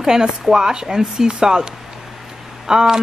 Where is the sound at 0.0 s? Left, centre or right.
Right.